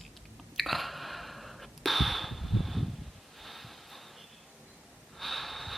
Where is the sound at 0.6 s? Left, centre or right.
Centre.